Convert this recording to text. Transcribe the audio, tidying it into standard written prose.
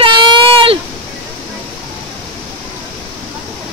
Israel!